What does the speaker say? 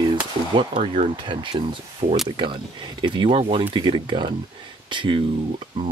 Is what are your intentions for the gun? If you are wanting to get a gun to